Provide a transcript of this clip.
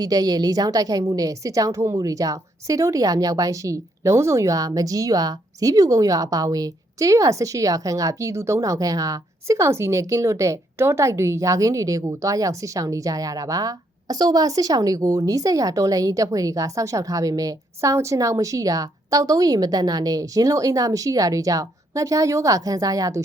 တပ်ရဲ့လေကြောင်းတိုက်ခိုက်မှုနဲ့စစ်ကြောင်းထိုးမှုတွေကြောင့်စေတုတ်တရာမြောက်ပိုင်းရှိလုံးစုံရွာ၊မကြီးရွာ၊ဇီးဖြူကုန်းရွာအပါအဝင်ကျေးရွာ18ရွာခန့်ကပြည်သူ3000ခန့်ဟာစစ်ကောင်စီနဲ့ကင်းလွတ်တဲ့တောတိုက်တွေယာခင်းတွေထဲကိုသွားရောက်စစ်ရှောင်နေကြရတာပါ။အဆိုပါစစ်ရှောင်တွေကိုနီးစပ်ရာတော်လှန်ရေးတပ်ဖွဲ့တွေကစောင့်ရှောက်ထားပေမဲ့စောင်ခြင်ထောင်မရှိတာ၊သောက်သုံးရေမသန့်တာနဲ့ယင်လုံအိမ်သာမရှိတာတွေကြောင့်ငှက်ဖျားရောဂါခံစားရသူ